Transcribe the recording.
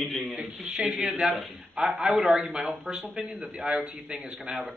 It keeps changing and adapting. I would argue my own personal opinion that the IoT thing is going to have a